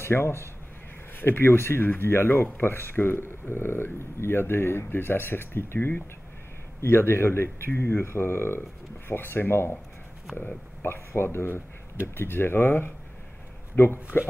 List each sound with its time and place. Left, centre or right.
0.0 s speech: left
1.1 s speech: left
10.8 s speech: left
14.1 s speech: left